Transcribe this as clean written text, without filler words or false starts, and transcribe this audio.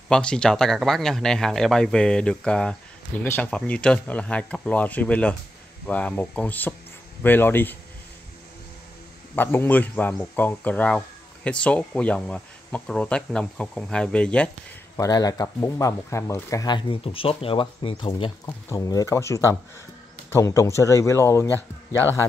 Vâng, xin chào tất cả các bác nha. Nay hàng eBay về được những cái sản phẩm như trên, đó là hai cặp loa JBL và một con sub Velody Bass 40 và một con Crown hết số của dòng Macrotech 5002VZ. Và đây là cặp 4312MK2 nguyên thùng xốp nha các bác, nguyên thùng nha, còn thùng để các bác sưu tầm. Thùng trùng series với loa luôn nha. Giá là